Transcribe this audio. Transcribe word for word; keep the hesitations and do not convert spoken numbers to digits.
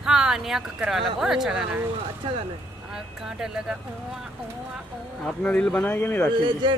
हाँ, नेहा कक्कर वाला बहुत अच्छा गाना है। अच्छा गाना है। कांटा लगा। आपने रील बनाई कि नहीं राखी?